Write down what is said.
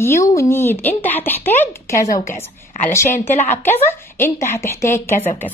You need، انت هتحتاج كذا وكذا علشان تلعب كذا، انت هتحتاج كذا وكذا.